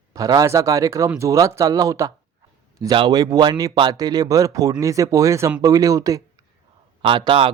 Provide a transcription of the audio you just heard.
फराळाचा कार्यक्रम जोरात चालला होता. जावईबुवांनी पातेलेभर फोडणीचे पोहे संपविले होते. आता.